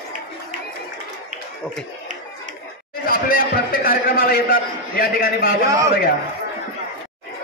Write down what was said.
Okay. आपल्या प्रत्येक कार्यक्रमाला येतात या ठिकाणी बाबा घ्या.